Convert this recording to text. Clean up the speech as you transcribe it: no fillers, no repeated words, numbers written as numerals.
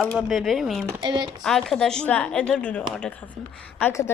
Alabilir miyim? Evet. Arkadaşlar dur dur, orada kalsın. Arkadaşlar.